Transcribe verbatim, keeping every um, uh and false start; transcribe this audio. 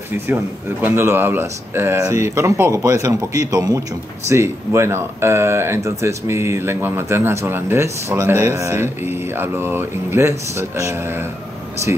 Definición, cuando lo hablas. Eh, Sí, pero un poco, puede ser un poquito o mucho. Sí, bueno, eh, entonces mi lengua materna es holandés. eh, Holandés, sí. Y hablo inglés. Dutch. Eh, sí.